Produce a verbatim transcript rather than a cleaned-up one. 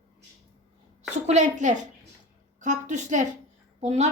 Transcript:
Sukulentler, kaktüsler. Bunlar.